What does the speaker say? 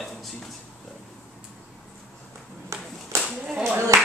Seat. So. Really.